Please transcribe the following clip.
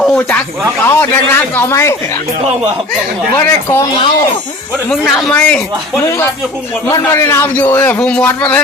จักเอาดังๆ เอาไหม บ่ได้โกงเอา มึงนับไหม มึง มันบ่ได้นับอยู่ เออ ผู้หมวดบ่ได้